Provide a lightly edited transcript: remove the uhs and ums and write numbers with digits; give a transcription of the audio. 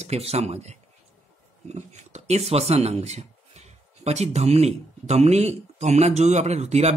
ફેફસામાં જાય. તો એ શ્વસન અંગ છે. પછી ધમની. ધમની તો હમણાં જ જોયું આપણે, રુધિરા.